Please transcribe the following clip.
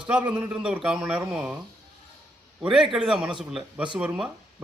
ஸ்டாப்பில் நின்றுட்டு இருந்த ஒரு கால் மணி நேரமும் ஒரே கேள்விதான் மனசுக்குள்ளே, பஸ் வருமா?